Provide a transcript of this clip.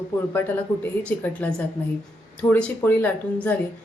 पोळपाटाला कुठेही चिकटला जात नाही. थोडीशी पोळी लाटून झाली.